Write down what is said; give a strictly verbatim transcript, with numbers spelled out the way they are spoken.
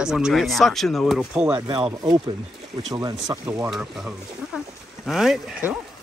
When we get suction, though, it'll pull that valve open, which will then suck the water up the hose. Okay. All right. Cool.